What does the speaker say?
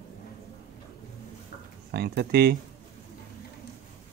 Sine 30.